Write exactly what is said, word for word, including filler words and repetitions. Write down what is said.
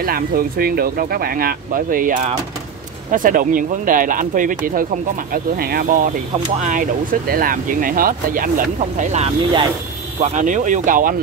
Làm thường xuyên được đâu các bạn ạ, à. Bởi vì à, nó sẽ đụng những vấn đề là anh Phi với chị Thư không có mặt ở cửa hàng Abo thì không có ai đủ sức để làm chuyện này hết. Tại vì anh Lĩnh không thể làm như vậy, hoặc là nếu yêu cầu anh.